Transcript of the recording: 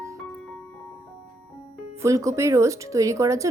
ফুলকপি রোস্ট তৈরি করার জন্য।